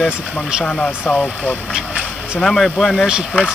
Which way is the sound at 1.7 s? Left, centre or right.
Centre.